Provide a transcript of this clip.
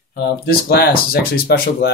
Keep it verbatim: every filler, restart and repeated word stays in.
Uh, this glass is actually special glass.